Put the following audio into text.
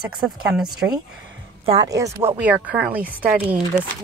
6 of chemistry. That is what we are currently studying this.